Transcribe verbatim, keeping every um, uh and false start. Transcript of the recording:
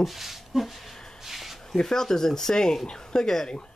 Gefilte's insane. Look at him.